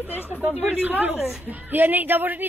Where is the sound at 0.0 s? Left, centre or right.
Right.